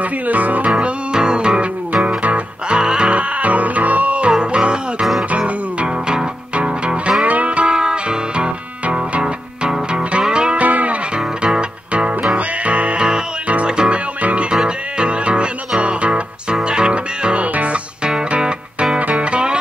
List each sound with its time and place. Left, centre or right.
0.0 s music: right
0.7 s music: right
2.7 s music: right
4.3 s music: right
7.2 s music: right
7.7 s music: right
8.8 s music: right
9.2 s music: right
10.6 s music: right
13.7 s music: right
13.9 s music: right
14.5 s music: right